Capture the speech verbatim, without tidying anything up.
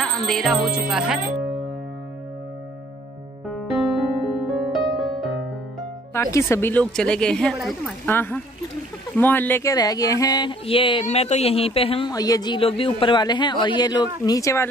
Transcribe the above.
अंधेरा हो चुका है, बाकी सभी लोग चले गए हैं। हाँ हाँ, मोहल्ले के रह गए हैं। ये मैं तो यहीं पे हूँ और ये जी लोग भी ऊपर वाले हैं और ये लोग नीचे वाले।